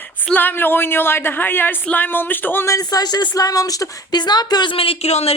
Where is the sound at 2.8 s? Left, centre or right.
Left.